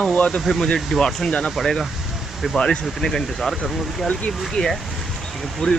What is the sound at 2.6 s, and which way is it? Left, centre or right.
Speech, left.